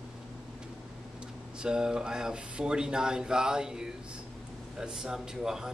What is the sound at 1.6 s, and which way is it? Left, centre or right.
Speech, centre.